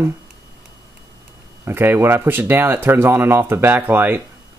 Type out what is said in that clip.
Okay, when I push it down, it turns on and off the backlight.